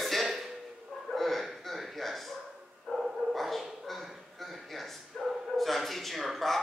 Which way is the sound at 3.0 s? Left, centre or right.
Centre.